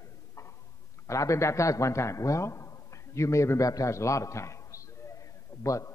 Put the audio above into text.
Well, I've been baptized one time. Well, you may have been baptized a lot of times, but